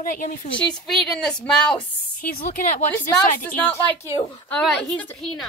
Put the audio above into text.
All that yummy food. She's feeding this mouse. He's looking at what to decide to eat. This mouse does not like you. All right, he's the peanut.